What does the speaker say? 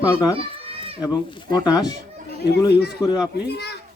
Powder এবং potash এগুলো use করে আপনি।